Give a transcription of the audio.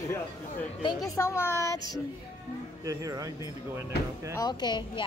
Yeah, you take care. Thank you so much. Yeah, here, I need to go in there, okay? Okay, yeah.